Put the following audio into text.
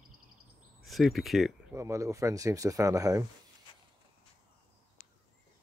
Super cute. Well, my little friend seems to have found a home.